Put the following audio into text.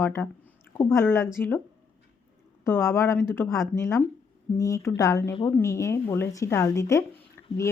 খুব ভালো লাগছিল। তো আবার আমি দুটো ভাত নিলাম, নিয়ে একটু ডাল নেব, নিয়ে বলেছি ডাল দিতে, দিয়ে।